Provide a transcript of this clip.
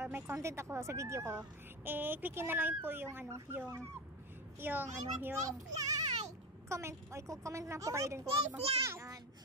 May content ako sa video ko, eh, click nyo na lang po yung comment, o comment lang po kayo dun kung ano bang susunod.